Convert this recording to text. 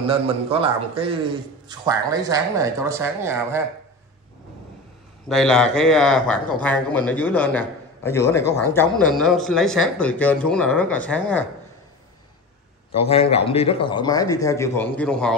Nên mình có làm một cái khoảng lấy sáng này cho nó sáng nhà ha. Đây là cái khoảng cầu thang của mình ở dưới lên nè. Ở giữa này có khoảng trống nên nó lấy sáng từ trên xuống là nó rất là sáng ha. Cầu thang rộng đi rất là thoải mái, đi theo chiều thuận, chiều đồng hồ.